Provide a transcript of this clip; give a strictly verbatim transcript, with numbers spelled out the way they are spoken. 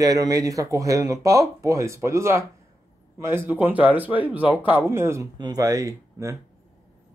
Iron Maiden e ficar correndo no palco, porra, isso pode usar. Mas do contrário, você vai usar o cabo mesmo, não vai, né?